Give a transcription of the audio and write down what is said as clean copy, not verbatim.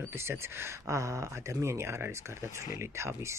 როდესაც ადამიანი არ არის გარდაცვლილი თავის.